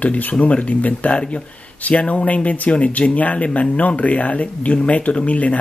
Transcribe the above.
Ed il suo numero d'inventario siano una invenzione geniale ma non reale di un metodo millenario.